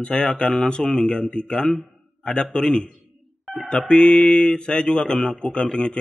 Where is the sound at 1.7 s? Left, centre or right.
Centre.